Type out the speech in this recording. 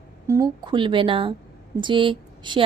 মুখ খুলবে না যে সে।